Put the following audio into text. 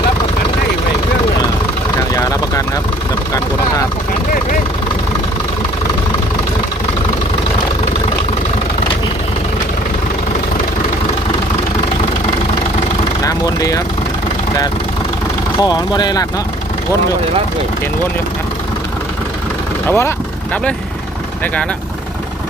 รับประกันได้ไหมเครื่อง ช่างยารับประกันครับรับประกันคุณภาพ รับประกันได้ไหม น้ำวนดีครับ แต่ ข้อมันบ่ได้รัดเนาะวนอยู่ รับเลย เห็นวนอยู่อ่ะ เอาวะละดับเลย ในการละ